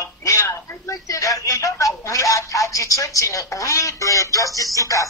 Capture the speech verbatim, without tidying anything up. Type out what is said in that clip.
Yeah. I'd like to That, it's just that we are agitating, we the justice seekers.